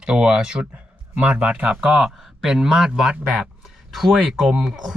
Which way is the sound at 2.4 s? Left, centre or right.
Centre.